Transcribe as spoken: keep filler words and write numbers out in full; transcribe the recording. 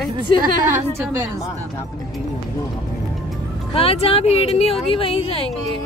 हम छुपे। हाँ, जहाँ भीड़ नहीं होगी वहीं जाएंगे।